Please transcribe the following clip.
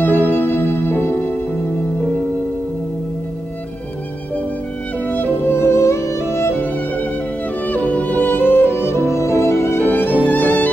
(no speech)